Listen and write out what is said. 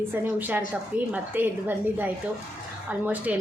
ದಿವಸನೇ ಹುಷಾರು ತಪ್ಪಿ ಮತ್ತೆ ಎದ್ದು ಬಂದಿದ್ದಾಯಿತು ಆಲ್ಮೋಸ್ಟ್.